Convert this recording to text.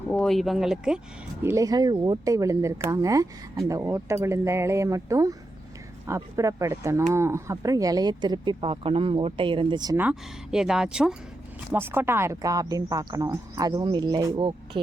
ஓ, இவங்களுக்கு இலைகள் ஓட்டை விழுந்திருக்காங்க. அந்த ஓட்டை விழுந்த இலையை மட்டும் அப்புறப்படுத்தணும். அப்புறம் இலையை திருப்பி பார்க்கணும். ஓட்டை இருந்துச்சுன்னா ஏதாச்சும் மொஸ்கோட்டா இருக்கா அப்படின்னு பார்க்கணும். அதுவும் இல்லை. ஓகே.